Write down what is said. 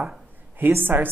Ressarcir.